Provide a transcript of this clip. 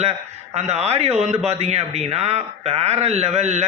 அந்த ஆடியோ வந்து பார்த்தீங்க அப்படின்னா வேற லெவலில்.